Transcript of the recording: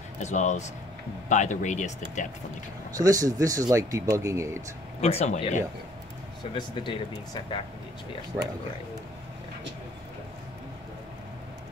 As well as by the radius, the depth from the camera. So this is like debugging aids. In some way, yeah. So this is the data being sent back from the HPS. Right, okay. Right. Yeah.